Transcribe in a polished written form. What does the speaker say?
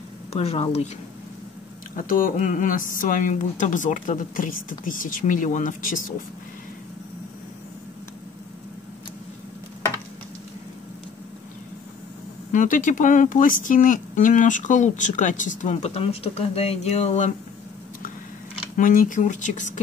Пожалуй. А то у нас с вами будет обзор тогда 300 тысяч миллионов часов. Ну, вот эти, по-моему, пластины немножко лучше качеством, потому что когда я делала маникюрчик с